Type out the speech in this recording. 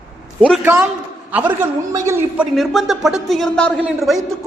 ஒரு கால் அவர்கள் உண்மையில் இப்படி நிர்பந்தப்படுத்தி இருந்தார்கள் என்று வைத்துக்.